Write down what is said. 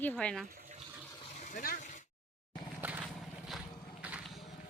কি হয় না।